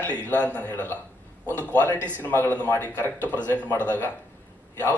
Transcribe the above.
ಇಲ್ಲ ಅಂತ ನಾನು ಹೇಳಲ್ಲ. ಒಂದು ಕ್ವಾಲಿಟಿ ಸಿನಿಮಾಗಳನ್ನು ಮಾಡಿ ಕರೆಕ್ಟ್ ಪ್ರೆಸೆಂಟ್ ಮಾಡಿದಾಗ ಯಾವ.